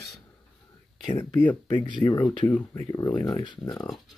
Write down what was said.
Can it be a big zero too? Make it really nice? No.